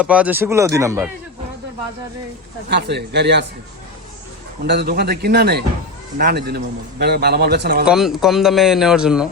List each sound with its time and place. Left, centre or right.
0.0 s speech: centre
2.6 s speech: right
4.6 s speech: right
7.9 s speech: centre